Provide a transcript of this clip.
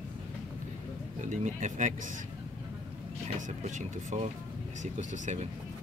The limit fx as approaching to 4 is equals to 7.